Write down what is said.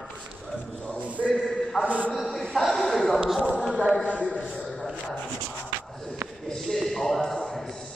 And the categories are more two guys. I said, yes, it is. Oh, that's okay.